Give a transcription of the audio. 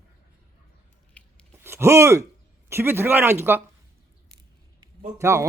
허! 집에 들어가라니까. 자.